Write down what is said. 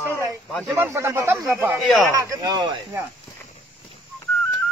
Cuman patam-patam apa? Iya. Ya.